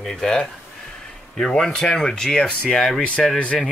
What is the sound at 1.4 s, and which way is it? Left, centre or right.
Speech, centre.